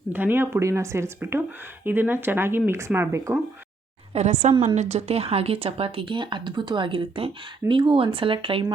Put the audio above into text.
ಧನಿಯಾ ಪುಡಿನ ಸೇರಿಸ್ಬಿಟ್ಟು ಇದನ್ನು ಚೆನ್ನಾಗಿ ಮಿಕ್ಸ್ ಮಾಡಬೇಕು. ರಸಮ್ ಅನ್ನದ ಜೊತೆ ಹಾಗೆ ಚಪಾತಿಗೆ ಅದ್ಭುತವಾಗಿರುತ್ತೆ. ನೀವು ಒಂದು ಸಲ ಟ್ರೈ.